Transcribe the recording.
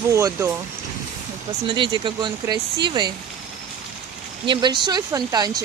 Воду. Посмотрите, какой он красивый. Небольшой фонтанчик.